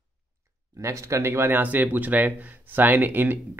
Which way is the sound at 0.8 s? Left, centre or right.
Right.